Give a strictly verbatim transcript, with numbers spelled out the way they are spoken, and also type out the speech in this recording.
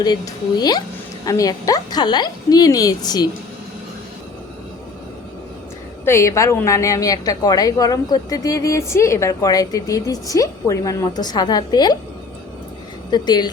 ধুয়ে আমি একটা থালায় নিয়ে নিয়েছি। তো এবার উনানে আমি একটা কড়াই গরম করতে দিয়ে দিয়েছি। এবার কড়াইতে দিয়ে দিচ্ছি পরিমাণ মতো সাদা তেল। তো তেল।